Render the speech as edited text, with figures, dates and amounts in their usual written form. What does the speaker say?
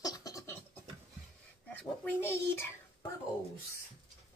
That's what we need. Bubbles.